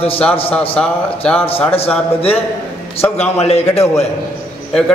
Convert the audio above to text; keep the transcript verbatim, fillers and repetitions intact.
चार सा, सा, चार साढ़े चार बजे सब गांव वाले इकट्ठे हुए।